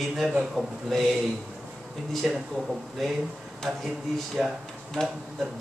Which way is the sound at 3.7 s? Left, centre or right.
Centre.